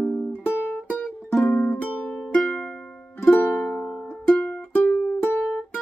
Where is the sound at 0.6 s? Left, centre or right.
Left.